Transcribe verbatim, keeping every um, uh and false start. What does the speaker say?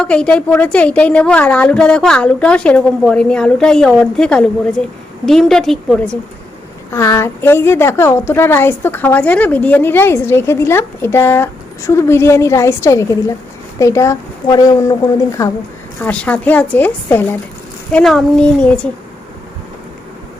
এইটাই পড়েছে, এইটাই নেবো। আর আলুটা দেখো, আলুটাও সেরকম পড়েনি, আলুটা এই অর্ধেক আলু পড়েছে, ডিমটা ঠিক পড়েছে। আর এই যে দেখো, অতটা রাইস তো খাওয়া যায় না, বিরিয়ানি রাইস রেখে দিলাম, এটা শুধু বিরিয়ানি রাইসটাই রেখে দিলাম, তো এটা পরে অন্য কোনো দিন খাবো। আর সাথে আছে স্যালাড, এ না আমি নিয়ে নিয়েছি।